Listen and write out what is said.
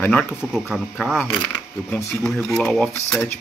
Aí na hora que eu for colocar no carro, eu consigo regular o offset.